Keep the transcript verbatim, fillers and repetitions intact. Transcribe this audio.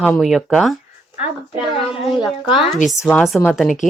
అబ్రహాము యొక్క అబ్రహాము యొక్క విశ్వాసం అతనికి.